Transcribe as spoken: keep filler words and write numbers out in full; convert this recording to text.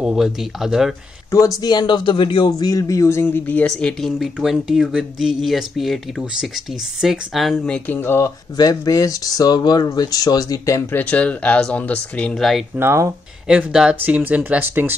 over the other. Towards the end of the video, we'll be using the D S eighteen B twenty with the E S P eighty-two sixty-six and making a web-based server which shows the temperature as on the screen right now. If that seems interesting,